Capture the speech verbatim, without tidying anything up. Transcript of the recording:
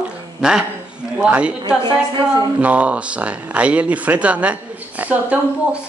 Né? O aí, tá secando. Nossa, aí ele enfrenta, né? Só tem um poço.